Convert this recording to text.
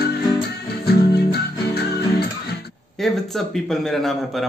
Hey what's up people, मेरा नाम है परम।